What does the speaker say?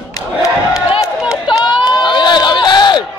Tres puntos! Davide, Davide!